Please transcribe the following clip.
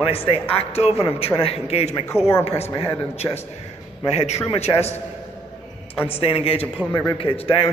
When I stay active and I'm trying to engage my core and press my head and chest, my head through my chest, and staying engaged and pulling my rib cage down.